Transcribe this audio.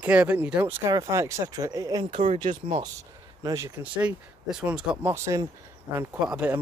Care of it and you don't scarify, etc., it encourages moss. And as you can see, this one's got moss in and quite a bit of